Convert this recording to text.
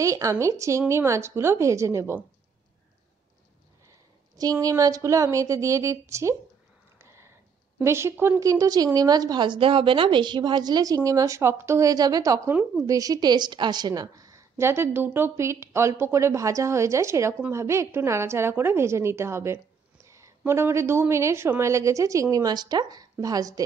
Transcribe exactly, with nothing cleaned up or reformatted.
আমি চিংড়ি মাছগুলো ভেজে নেব। চিংড়ি মাছগুলো আমি এতে দিয়ে দিচ্ছি। বেশিক্ষণ কিন্তু চিংড়ি মাছ ভাজতে হবে না, বেশি ভাজলে চিংড়ি মাছ শক্ত হয়ে যাবে, তখন বেশি টেস্ট আসে না। যাতে দুটো পিঠ অল্প করে ভাজা হয়ে যায় সেরকমভাবে একটু নাড়াচাড়া করে ভেজে নিতে হবে। মোটামুটি দু মিনিট সময় লেগেছে চিংড়ি মাছটা ভাজতে।